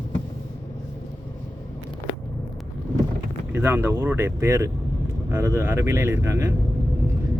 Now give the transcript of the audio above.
இதுதான் அந்த ஊருடைய பேர். அதாவது அரபியில் எழுதியிருக்காங்க.